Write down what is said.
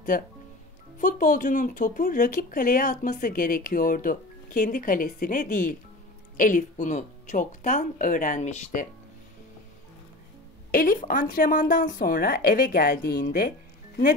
Futbolcunun topu rakip kaleye atması gerekiyordu. Kendi kalesine değil. Elif bunu çoktan öğrenmişti. Elif antrenmandan sonra eve geldiğinde.